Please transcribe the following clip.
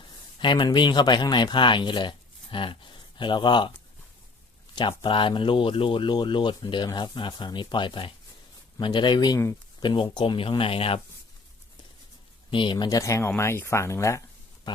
ให้มันวิ่งเข้าไปข้างในผ้าอย่างนี้เลย แล้วเราก็ จับปลายมันลูดลูดลูดลูดเหมือนเดิมครับฝั่งนี้ปล่อยไป มันจะได้วิ่งเป็นวงกลมอยู่ข้างในนะครับ นี่มันจะแทงออกมาอีกฝั่งหนึ่งแล้ว